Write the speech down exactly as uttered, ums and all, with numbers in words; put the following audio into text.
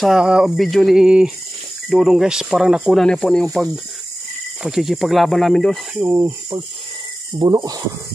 Sa video ni Dodong guys, parang nakuna niya po yung pag pagkikipaglaban namin doon, yung pag buno.